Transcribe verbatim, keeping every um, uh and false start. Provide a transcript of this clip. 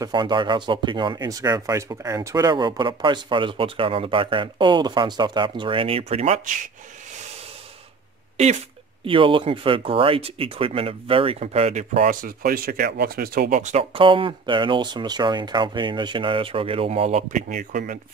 Find Dark Arts Lockpicking on Instagram, Facebook and Twitter, where we'll put up posts, photos of what's going on in the background, all the fun stuff that happens around here pretty much. If you're looking for great equipment at very competitive prices, please check out locksmiths toolbox dot com. They're an awesome Australian company, and as you know, that's where I get all my lockpicking equipment.